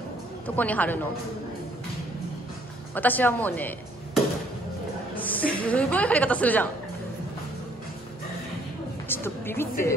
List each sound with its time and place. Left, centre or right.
0.6 s a woman's voice: centre
2.9 s speech: centre
9.1 s a woman's voice: centre